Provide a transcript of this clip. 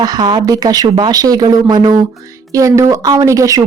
ಹಾರ್ದಿಕ ಶುಭಾಶಯಗಳು ಮನು ಎಂದು ಅವನಿಗೆ.